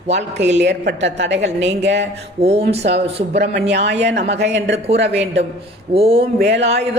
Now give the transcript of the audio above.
வாழ்க்கையில் ஏற்பட்ட தடைகள் நீங்க ஓம் சுப்பிரமணியாய நமக என்று கூற வேண்டும். ஓம் வேலாயுத.